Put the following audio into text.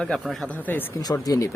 লাগে আপনার সাথে সাথে স্ক্রিনশট দিয়ে নেবেন।